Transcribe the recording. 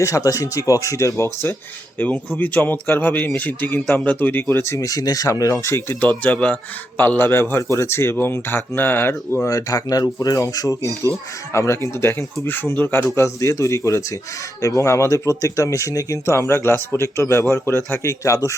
27 ইঞ্চি ককশিটের বক্সে এবং খুবই চমৎকারভাবে এই মেশিনটি কিন্তু আমরা তৈরি করেছি। মেশিনের সামনের অংশে একটি দরজা বা পাল্লা ব্যবহার করেছি এবং ঢাকনার উপরের অংশ কিন্তু আমরা কিন্তু দেখেন খুবই সুন্দর কারুকাজ দিয়ে তৈরি করেছি। এবং আমাদের প্রত্যেকটা মেশিনে কিন্তু আমরা গ্লাস প্রোটেক্টর ব্যবহার করে থাকি। একটি আদর্শ।